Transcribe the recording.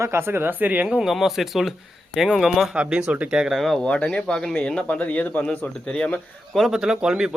கசக்குதா? சரி எங்க உங்க அம்மா, சரி சொல்லு எங்க உங்க அம்மா அப்படின்னு சொல்லிட்டு கேட்குறாங்க. உடனே பார்க்கணுமே என்ன பண்றது ஏது பண்ணுன்னு சொல்லிட்டு தெரியாம குழப்பத்துல குழம்பி.